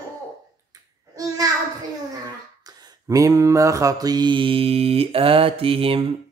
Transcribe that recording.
مما أدخلوا نارا. مما خطيئاتهم.